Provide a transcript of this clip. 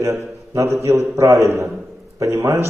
Говорят, надо делать правильно. Понимаешь?